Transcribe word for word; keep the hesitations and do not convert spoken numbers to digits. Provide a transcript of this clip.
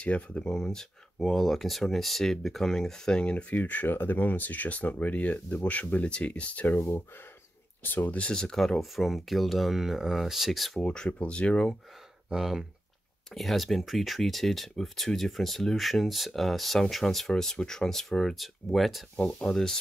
T F at the moment. While I can certainly see it becoming a thing in the future, at the moment it's just not ready yet. The washability is terrible. So this is a cutoff from Gildan uh, six four triple zero. Um, it has been pre-treated with two different solutions. Uh, some transfers were transferred wet, while others